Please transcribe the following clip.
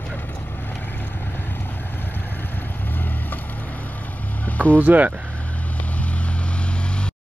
How cool is that?